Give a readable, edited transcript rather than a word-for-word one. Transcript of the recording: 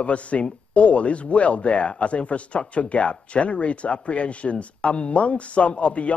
Seem all is well there as infrastructure gap generates apprehensions among some of the young.